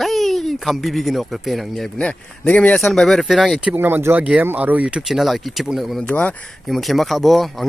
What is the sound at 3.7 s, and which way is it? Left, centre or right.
Speech, right.